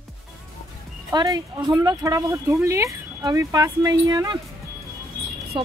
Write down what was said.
और हम लोग थोड़ा बहुत घूम लिए, अभी पास में ही है ना।